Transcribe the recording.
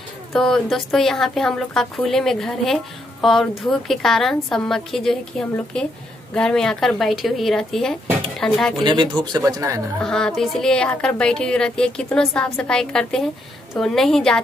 तो दोस्तों यहाँ पे हम लोग का खुले में घर है और धूप के कारण सब मक्खी जो है कि हम लोग के घर में आकर बैठी हुई रहती है ठंडा के लिए। उन्हें भी धूप से बचना है ना। हाँ, तो इसलिए आकर बैठी हुई रहती है। कितनों साफ सफाई करते हैं तो नहीं जाती।